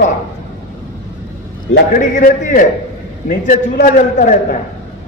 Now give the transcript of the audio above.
लकड़ी की रहती है, नीचे चूल्हा जलता रहता है।